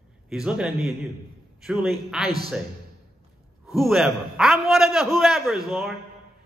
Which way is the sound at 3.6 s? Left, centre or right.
Centre.